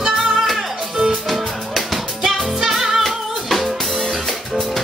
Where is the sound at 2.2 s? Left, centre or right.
Centre.